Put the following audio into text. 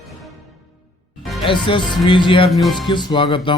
ఎస్ఎస్విజిఆర్ న్యూస్కి స్వాగతం.